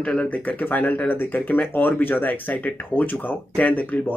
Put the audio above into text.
Trailer देख करके, final trailer देख करके मैं और भी ज़्यादा एक्साइटेड हो चुका हूँ। 10 अप्रैल बहुत।